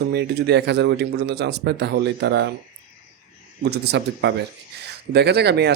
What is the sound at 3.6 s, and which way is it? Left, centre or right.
A man's voice, right.